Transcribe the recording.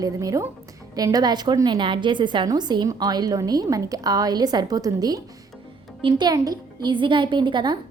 లేదు మీరు. రెండో బ్యాచ్ కూడా నేను యాడ్ చేసేసాను సేమ్ ఆయిల్లోని, మనకి ఆ ఆయిలే సరిపోతుంది. ఇంతే అండి, ఈజీగా అయిపోయింది కదా.